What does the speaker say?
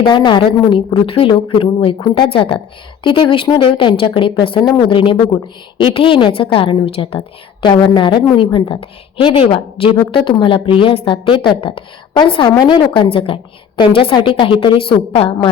एकदा नारद मुनी पृथ्वीलोक फिरून वैकुंठात जातात. तिथे विष्णुदेव त्यांच्याकडे प्रसन्न मुद्रेने बघून इथे येण्याचं कारण विचारतात. त्यावर नारद मुनी म्हणतात, हे देवा, जे भक्त तुम्हाला प्रिय असतात ते तरतात, पण सामान्य लोकांचं काय? त्यांच्यासाठी काहीतरी सोपा.